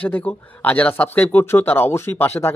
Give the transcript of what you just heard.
থেকো। আর যারা সাবস্ক্রাইব করছো তারা অবশ্যই পাশে থাকা।